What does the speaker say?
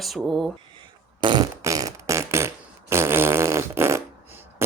Suh u.